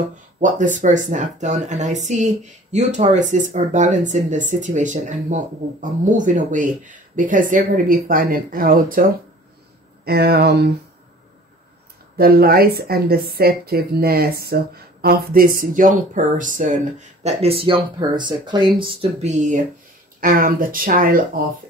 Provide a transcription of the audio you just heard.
What this person have done. And I see you Tauruses are balancing the situation and moving away because they're going to be finding out the lies and deceptiveness of this young person, that this young person claims to be the child of.